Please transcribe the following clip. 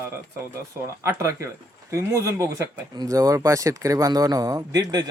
12, 14, 16, 18 केळ. तुम्ही मोजून बघू शकताय. जवळपास शेतकरी बांधवांनो, 1.5 डझन.